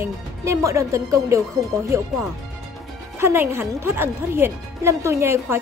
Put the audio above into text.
Nên mọi đòn tấn công đều không có hiệu quả. Thân ảnh hắn thoát ẩn thoát hiện, Lâm Tu Nhai khóa.